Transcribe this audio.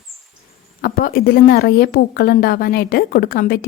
അപ്പോൾ ഇതിൽ നിറയെ പൂക്കൾ ഉണ്ടാവാനായിട്ട് കൊടുക്കാൻ പറ്റിയ